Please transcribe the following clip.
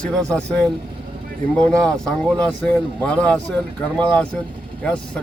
शिरस असेल, किंबहुना सांगोला असेल, माढा असेल, करमाळा असेल, या.